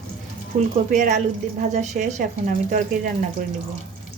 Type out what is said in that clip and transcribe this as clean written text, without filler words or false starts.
ফুলকপি আর আলু দিয়ে ভাজা শেষ, এখন আমি তরকারি রান্না করে নেব।